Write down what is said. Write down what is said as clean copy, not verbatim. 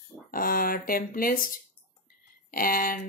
temp list, and